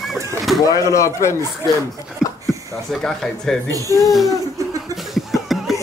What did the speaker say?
בוער לו הפה, מסכן. תעשה ככה, יצא עדים.